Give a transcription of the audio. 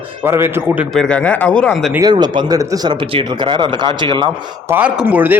வரவேற்று கூட்டிட்டு போயிருக்காங்க. அவரும் அந்த நிகழ்வுல பங்கெடுத்து சிறப்பிச்சுட்டு இருக்கிறார். அந்த காட்சிகள்லாம் பார்க்கும் பொழுதே.